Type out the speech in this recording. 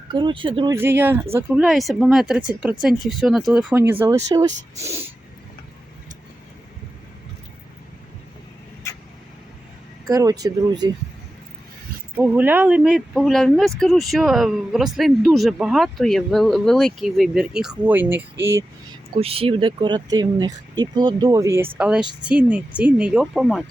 Коротше, друзі, я закругляюся, бо в мене 30% всього на телефоні залишилось. Коротше, друзі, погуляли ми, погуляли. Ну, я скажу, що рослин дуже багато є, великий вибір і хвойних, і кущів декоративних, і плодові є, але ж ціни, ціни, йопа мать.